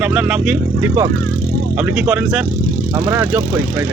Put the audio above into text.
আপনার নাম কি? দীপক। আপনি কি করেন স্যার? আমরা জব করি প্রাইভেট।